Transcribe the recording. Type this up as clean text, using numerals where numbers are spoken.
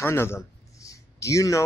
Ton of them. Do you know?